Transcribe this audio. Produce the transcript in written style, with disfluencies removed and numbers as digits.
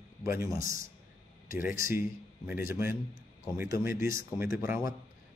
Banyumas, direksi, manajemen, komite medis, komite perawat,